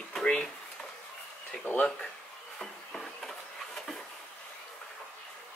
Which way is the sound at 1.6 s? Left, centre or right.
Left.